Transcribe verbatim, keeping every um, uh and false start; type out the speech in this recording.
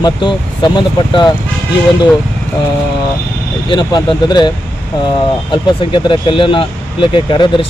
ಮತ್ತು ಸಂಬಂಧಪಟ್ಟ ಈ ಒಂದು ಆ, ಏನಪ್ಪ ಅಂತಂತಂದರೆ ಅಲ್ಪಸಂಖ್ಯಾತರ ಕಲ್ಯಾಣ ಇಲಾಖೆ ಕಾರ್ಯದರ್ಶಿ.